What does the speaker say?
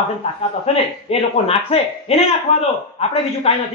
તાકાત હશે ને એ લોકો નાખશે, એને નાખવા દો, આપણે બીજું કાંઈ નથી.